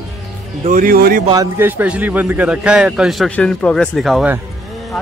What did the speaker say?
डोरी वोरी बांध के स्पेशली बंद कर रखा है, कंस्ट्रक्शन प्रोग्रेस लिखा हुआ है।